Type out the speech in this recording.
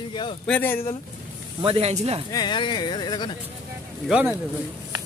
पैसा देखाइदियो त ल। म देखाइन्छु ल। गर्न।